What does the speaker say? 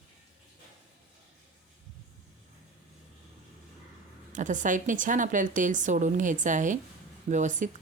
आता साईडने छान आपल्याला तेल सोडून घ्यायचं आहे व्यवस्थित.